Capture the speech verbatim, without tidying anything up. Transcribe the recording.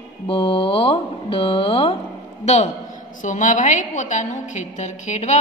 બ ડ દ. સોમાભાઈ પોતાનું ખેતર ખેડવા.